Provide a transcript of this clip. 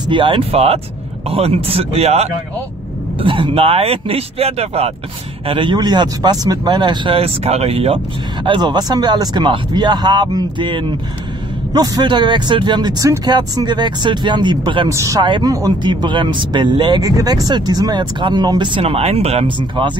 Die Einfahrt und ja. Nein, nicht während der Fahrt. Ja, der Juli hat Spaß mit meiner Scheißkarre hier. Also, was haben wir alles gemacht? Wir haben den Luftfilter gewechselt, wir haben die Zündkerzen gewechselt, wir haben die Bremsscheiben und die Bremsbeläge gewechselt. Die sind wir jetzt gerade noch ein bisschen am Einbremsen quasi.